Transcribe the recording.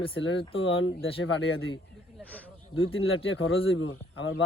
ছেলের তো দেশে পাঠিয়ে দিই, 2-3 লাখ টাকা খরচ হইব। আমার।